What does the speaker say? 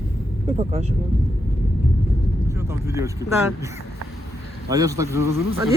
Ми покажемо. Що там дві дівчатки? Да. А я ж так розвернувся. А.